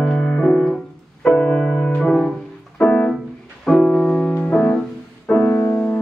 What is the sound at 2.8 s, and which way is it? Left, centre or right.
Piano, centre.